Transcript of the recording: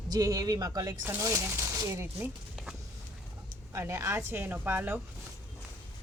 જે હેવીમાં કલેક્શન હોય ને એ રીતની. અને આ છે એનો પાલવ.